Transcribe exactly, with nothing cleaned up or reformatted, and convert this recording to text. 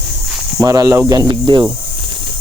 Maralawgan digdi oh.